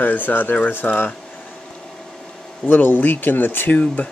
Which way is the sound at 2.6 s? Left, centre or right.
Left.